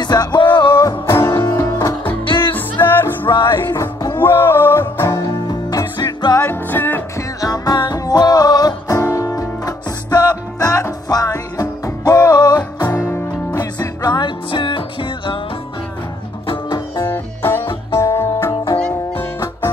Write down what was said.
That war? Is that right? War? Is it right to kill a man? War? Stop that fight. War? Is it right to kill a man?